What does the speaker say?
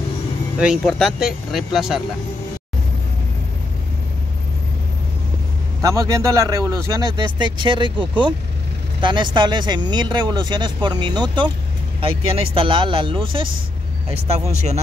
Es importante reemplazarla. Estamos viendo las revoluciones de este Chery QQ. Están estables en 1000 revoluciones por minuto. Ahí tiene instaladas las luces. Ahí está funcionando.